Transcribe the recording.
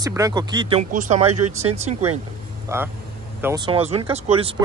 Esse branco aqui tem um custo a mais de 850, tá? Então são as únicas cores disponíveis.